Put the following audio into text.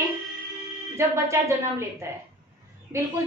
जब बच्चा जन्म लेता है, बिल्कुल।